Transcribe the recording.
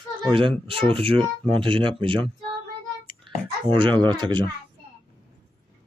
O yüzden soğutucu montajını yapmayacağım. Orijinal olarak takacağım.